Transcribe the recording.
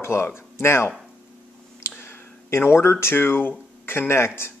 Plug. Now, in order to connect